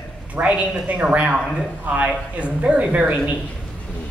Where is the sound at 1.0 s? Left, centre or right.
Right.